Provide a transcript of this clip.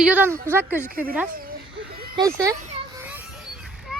Videodan uzak gözüküyor biraz. Neyse.